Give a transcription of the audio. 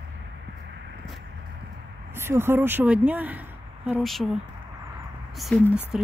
Все, хорошего дня, хорошего всем настроения.